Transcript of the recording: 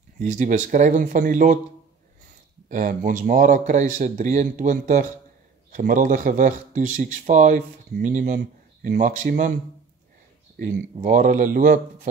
Hier is die beskrywing van die lot. Bonsmara kruise 23, gemiddelde gewig 265, minimum en maksimum. En waar hulle loop,